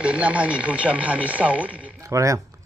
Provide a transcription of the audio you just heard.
Đến năm 2026 thì Các bạn thấy không?